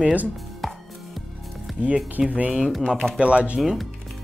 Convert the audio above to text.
Mesmo. E aqui vem uma papeladinha.